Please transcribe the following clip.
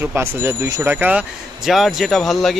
5200 টাকা। যার যেটা ভাল লাগে।